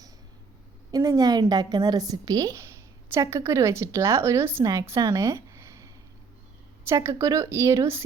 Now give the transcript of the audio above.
ഇന്ന് ഞാൻ ഉണ്ടാക്കുന്ന റെസിപ്പി ചക്കക്കുരു വെച്ചിട്ടുള്ള ഒരു സ്നാക്സാണ്. ചക്കക്കുരു ഈ ഒരു